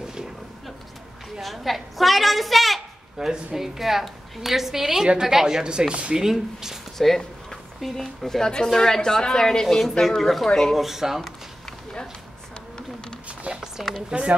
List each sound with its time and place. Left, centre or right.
1.4 s a woman's voice: centre
3.2 s a woman's voice: centre
7.0 s speech: centre
9.8 s a woman's voice: centre
10.8 s a woman's voice: centre
13.5 s a sound: centre
14.1 s speech: centre